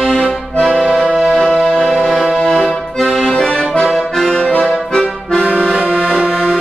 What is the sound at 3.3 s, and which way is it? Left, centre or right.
Accordion, centre.